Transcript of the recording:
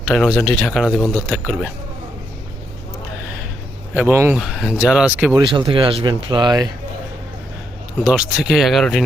নৌযানটি ঢাকা নদী বন্দর ত্যাগ করবে। এবং যারা আজকে বরিশাল থেকে আসবেন, প্রায় 10 থেকে 11টি।